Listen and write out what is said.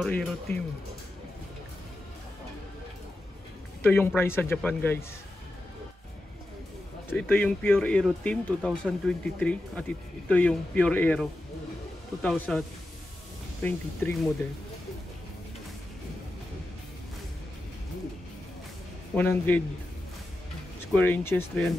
Aero Team. Ito yung price sa Japan, guys. So ito yung Pure Aero Team 2023 at ito yung Pure Aero 2023 model. 100 square inches, 300.